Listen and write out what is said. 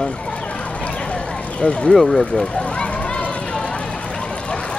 That's real, real good.